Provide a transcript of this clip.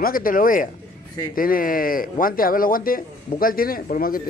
Más que te lo vea. Sí. Tiene guante, a ver los guantes. Bucal tiene, por más que te...